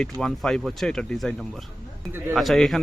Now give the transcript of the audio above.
815 হচ্ছে এটা design number. আচ্ছা, এখানে।